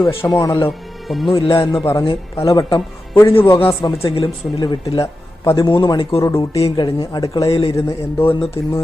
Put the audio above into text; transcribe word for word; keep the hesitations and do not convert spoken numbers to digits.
വിഷമമാണല്ലോ. ഒന്നുമില്ല എന്ന് പറഞ്ഞ് പലവട്ടം ഒഴിഞ്ഞു പോകാൻ ശ്രമിച്ചെങ്കിലും സുനിൽ വിട്ടില്ല. പതിമൂന്ന് മണിക്കൂർ ഡ്യൂട്ടിയും കഴിഞ്ഞ് അടുക്കളയിലിരുന്ന് എന്തോ എന്ന് തിന്നു.